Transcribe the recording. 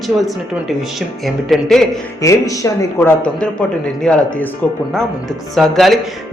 గమనించవలసినటువంటి విషయం ఏమిటంటే ఏ విషయాన్ని కూడా తొందరపాటు నిర్ణయాలు తీసుకోకుండా ముందుకు సాగాలి.